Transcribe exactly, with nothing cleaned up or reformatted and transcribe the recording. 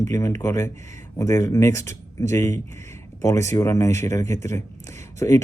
Implement করে ওদের next যেই পলিসি ওরা নেয় সেটার ক্ষেত্রে। সো এটা।